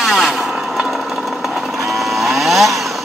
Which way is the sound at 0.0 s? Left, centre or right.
Centre.